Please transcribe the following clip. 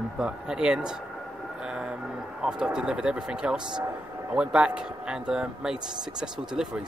But at the end, after I've delivered everything else, I went back and made successful deliveries.